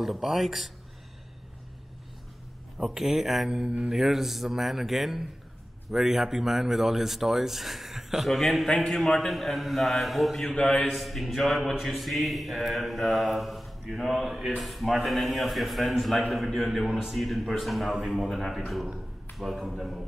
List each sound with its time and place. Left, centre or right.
0.0 s speech: centre
2.8 s speech: centre
3.4 s speech: centre
3.9 s speech: centre
10.6 s speech: centre
11.0 s speech: centre